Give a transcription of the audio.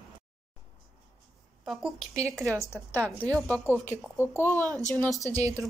Покупки Перекресток. Так, две упаковки Кока-Кола 99 рублей.